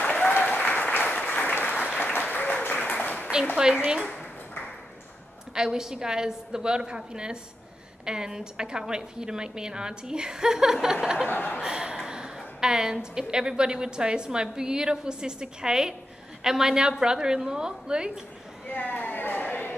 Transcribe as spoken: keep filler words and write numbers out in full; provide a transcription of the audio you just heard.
In closing, I wish you guys the world of happiness, and I can't wait for you to make me an auntie. And if everybody would toast my beautiful sister Kate and my now brother-in-law, Luke. Yeah.